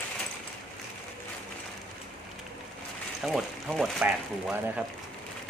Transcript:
ทั้งหมด 8 หัวนะครับ